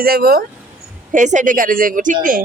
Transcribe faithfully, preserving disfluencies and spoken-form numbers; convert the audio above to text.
যাইবো, সেই সাইডে গাড়ি যাইবো, ঠিক নেই?